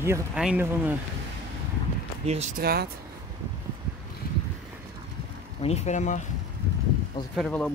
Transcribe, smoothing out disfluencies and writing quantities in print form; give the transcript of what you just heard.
Hier het einde van de hier een straat. Maar niet verder mag. Als ik verder wil lopen,